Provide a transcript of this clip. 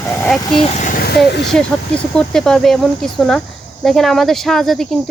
একই ইসে সব কিছু করতে পারবে এমন কিছু না। দেখেন আমাদের শাহজাদি কিন্তু।